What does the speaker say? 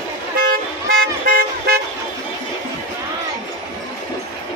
(no speech)